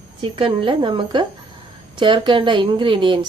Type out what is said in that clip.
ചിക്കനിൽ നമുക്ക് ചേർക്കേണ്ട ഇൻഗ്രീഡിയൻസ്.